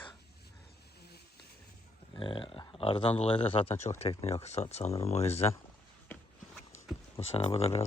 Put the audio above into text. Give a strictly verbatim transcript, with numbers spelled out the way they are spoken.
Ee, arıdan dolayı da zaten çok tekne yok sanırım, o yüzden. Bu sene burada biraz.